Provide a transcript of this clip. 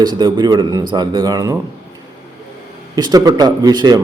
പ്രദേശത്ത് ഉപരിപഠനത്തിന് സാധ്യത കാണുന്നു. ഇഷ്ടപ്പെട്ട വിഷയം.